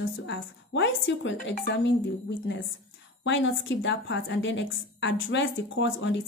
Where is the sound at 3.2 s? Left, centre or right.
Left.